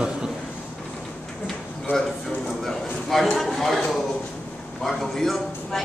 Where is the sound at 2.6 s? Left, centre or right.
Centre.